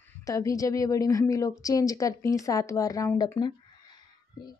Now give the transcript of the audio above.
तो अभी जब ये बड़ी मम्मी लोग चेंज करती हैं 7 बार राउंड अपना।